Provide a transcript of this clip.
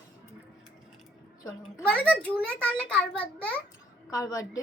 চলো। বলো তো, জুনে তাহলে কার বার্থডে? কার বার্থডে?